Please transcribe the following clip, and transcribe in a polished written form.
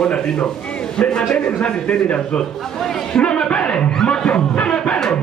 Na bino, mais mabele eza biteni na nzoto. Na mabele moto, na mabele.